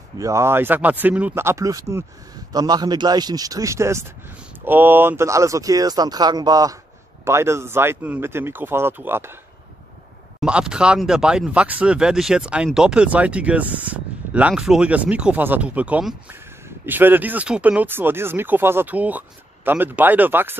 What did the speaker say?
Ja, ich sag mal 10 Minuten ablüften. Dann machen wir gleich den Strichtest. Und wenn alles okay ist, dann tragen wir beide Seiten mit dem Mikrofasertuch ab. Zum Abtragen der beiden Wachse werde ich jetzt ein doppelseitiges, langfloriges Mikrofasertuch bekommen. Ich werde dieses Tuch benutzen oder dieses Mikrofasertuch, damit beide Wachse